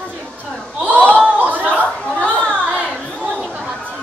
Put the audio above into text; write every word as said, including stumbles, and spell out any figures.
사실 저요. 어, 진짜요? 어렸을 때 부모님과 같이.